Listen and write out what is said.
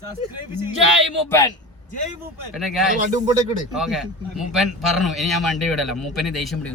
ജയ് മൂപ്പൻ. പിന്നെ വണ്ടി മുമ്പോട്ടേക്ക്. ഓക്കെ, മൂപ്പൻ പറഞ്ഞു ഇനി ഞാൻ വണ്ടി വിടല്ല. മൂപ്പന് ദേഷ്യം പിടിക്കും.